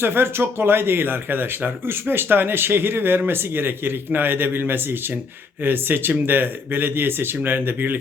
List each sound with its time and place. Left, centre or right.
0.0 s speech: right